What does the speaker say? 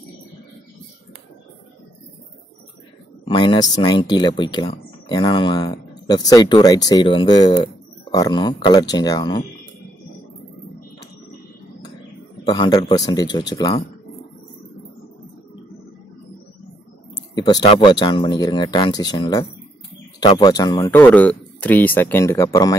-90 போய்க்கலாம். ஏன்னா நம்ம left side to right side வந்து வரணும், கலர் சேஞ்ச் ஆகணும். இப்போ 100% வச்சுக்கலாம். இப்போ stop watch on பண்ணிக்கிறேங்க. டிரான்சிஷனில் stop watch on பண்ணிட்டு ஒரு 3 செகண்டுக்கு அப்புறமா.